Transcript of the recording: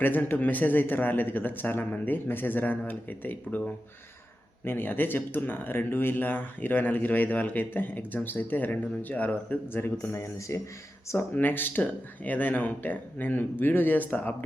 Present message అయితే రాలేదు కదా చాలామంది. మెసేజ్ రాని వాళ్ళకైతే ఇప్పుడు నేను అదే చెప్తున్నా, 2024-25 వాళ్ళకైతే ఎగ్జామ్స్ అయితే 2 నుంచి 6 వరకు జరుగుతున్నాయి అనేసి. సో నెక్స్ట్ ఏదైనా ఉంటే నేను వీడియో చేస్తా.